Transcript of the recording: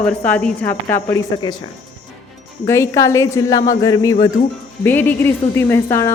વરસાદી ઝાપટા પડી શકે છે. ગઈકાલે જિલ્લામાં ગરમી વધુ 2 ડિગ્રી સુધી મહેસાણા.